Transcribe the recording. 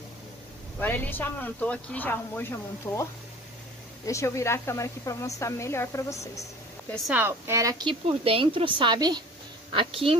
Agora ele já montou aqui, já arrumou, já montou. Deixa eu virar a câmera aqui pra mostrar melhor pra vocês. Pessoal, era aqui por dentro, sabe? Aqui.